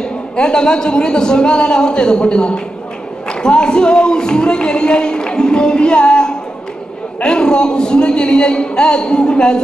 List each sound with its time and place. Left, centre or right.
0.0 s speech: centre